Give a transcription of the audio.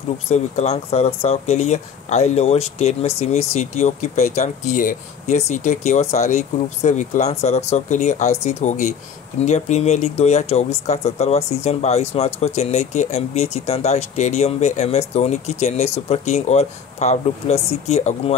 रूप से विकलांग सदस्यों के लिए आई लोअर स्टेट में सीमित सीटों की पहचान की है। ये सीटें केवल शारीरिक रूप से विकलांग सदस्यों के लिए आरक्षित होगी। Indian premier league 2024 का 17वां सीजन 22 मार्च को चेन्नई के MBA Chidambaram stadium में MS Dhoni की चेन्नई सुपर किंग और Faf du Plessis की।